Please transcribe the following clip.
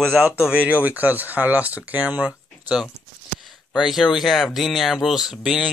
Without the video because I lost the camera. So right here we have Dean Ambrose beating.